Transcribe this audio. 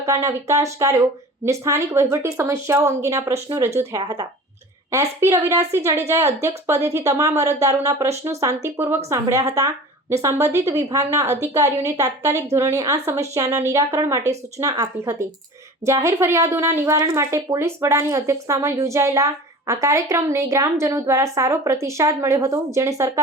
પ્રકારના વિકાસ કાર્યો અને સ્થાનિક વહીવટી સમસ્યાઓ અંગેના પ્રશ્નો રજૂ થયા હતા. એસપી રવિરાજસિંહ જાડેજાએ અધ્યક્ષ પદેથી તમામ અરજદારોના પ્રશ્નો શાંતિપૂર્વક સાંભળ્યા હતા અને સંબંધિત વિભાગના અધિકારીઓને તાત્કાલિક ધોરણે આ સમસ્યાના નિરાકરણ માટે સૂચના આપી હતી. જાહેર ફરિયાદોના નિવારણ માટે પોલીસ વડાની અધ્યક્ષતામાં યોજાયેલા આ કાર્યક્રમને ગ્રામજનો દ્વારા સારો પ્રતિસાદ મળ્યો હતો, જેણે સરકાર